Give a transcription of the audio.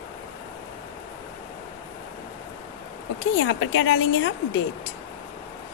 Okay, यहाँ पर क्या डालेंगे हम? डेट।